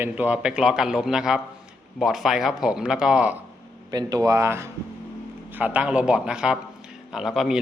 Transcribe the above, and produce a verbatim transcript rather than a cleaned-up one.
เป็นตัวเป๊กล้อกันล้มนะครับ บอร์ดไฟครับผมแล้วก็เป็นตัว ขาตั้ง robot นะครับ แล้วก็มี